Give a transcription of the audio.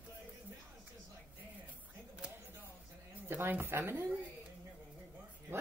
Divine Feminine? What?